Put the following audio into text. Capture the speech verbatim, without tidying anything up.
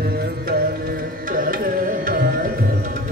(no speech)